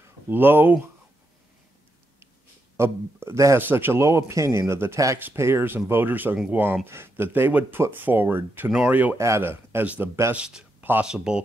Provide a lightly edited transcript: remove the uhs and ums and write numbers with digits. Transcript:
Low, that has such a low opinion of the taxpayers and voters on Guam that they would put forward Tenorio Ada as the best possible.